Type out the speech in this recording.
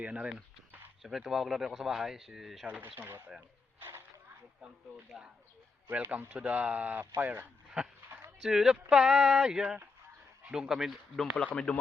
Yan na rin. Siyempre tumawag na rin ako sa bahay, si Charlotte sumagot. Ayan. Welcome to the fire. To the fire. Doon pala kami dumaan.